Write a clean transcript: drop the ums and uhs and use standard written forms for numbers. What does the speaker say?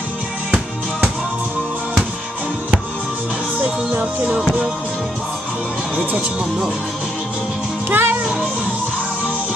It's like milk and oatmeal cookies. Why are you touching my milk?